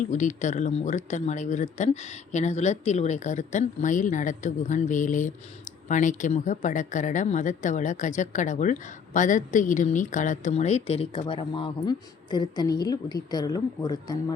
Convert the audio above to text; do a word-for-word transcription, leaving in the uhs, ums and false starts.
உதித்தருளும் ஒருத்தன் மலை விருத்தன் எனதுளத்தில் உறை கருத்தன் மயில் நடத்து குகன் வேலே. பனைக்கமுக படக்கரட மதத்தவள கஜக்கடவுள் பதத்து இடும்நீ களத்துமுலை தெரிக்கபர மாகும் திருத்தணியில் உதித்தருளும் ஒருத்தன்.